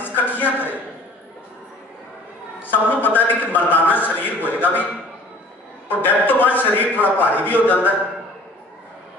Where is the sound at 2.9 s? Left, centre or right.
Left.